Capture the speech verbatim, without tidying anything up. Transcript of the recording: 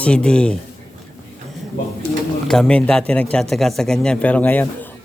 C D. Kami dati nagtsatsaga sa ganyan, pero ngayon,